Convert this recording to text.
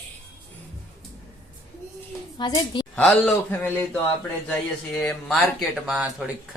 આજે. હાલો ફેમિલી, તો આપણે જઈએ છીએ માર્કેટમાં થોડીક.